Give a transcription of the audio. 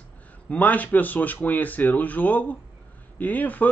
Mais pessoas conheceram o jogo e foi.